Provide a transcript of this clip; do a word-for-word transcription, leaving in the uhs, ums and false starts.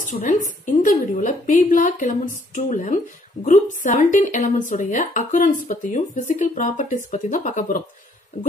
Students, இந்த வீடியோல B black elements டூல group seventeen elements உடைய அக்கரன்ஸ் பத்தியும் பிசிக்கல் ப்ராப்பர்ட்டிஸ் பத்தி தான் பார்க்க போறோம்.